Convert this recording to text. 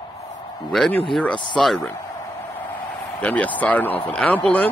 When you hear a siren, it can be a siren of an ambulance.